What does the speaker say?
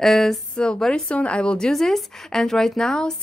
So very soon I will do this, and right now.